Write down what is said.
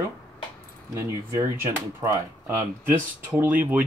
And then you very gently pry. This totally avoids